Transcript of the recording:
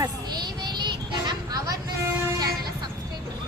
நெய்வேலி தனம் அவேர்னஸ் சேனலை சப்ஸ்கிரைப்.